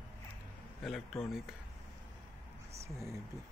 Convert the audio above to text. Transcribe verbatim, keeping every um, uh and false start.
Electronic.